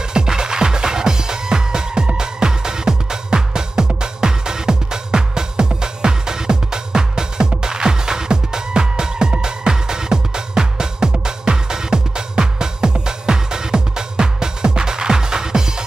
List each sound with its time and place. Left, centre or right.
0.1 s music: right